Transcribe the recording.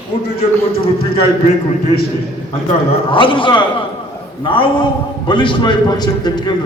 ಊಟ ಜನಕ್ಕೆ ಒಂಚೂರು ಉಪ್ಪಿನಕಾಯಿ ಬೇಕು ಟೇಸ್ಟಿ ಅಂತ. ಆದ್ರೂ ಸಹ ನಾವು ಬಲಿಷ್ಠವಾಗಿ ಪಕ್ಷ ಕಟ್ಕೊಂಡ್ರೆ.